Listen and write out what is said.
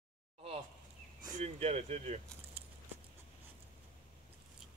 Oh, you didn't get it, did you?